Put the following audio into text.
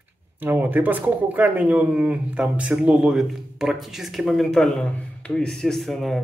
Вот. И поскольку камень, он там седло ловит практически моментально, то, естественно,